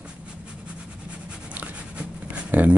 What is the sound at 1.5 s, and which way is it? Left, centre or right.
Writing, right.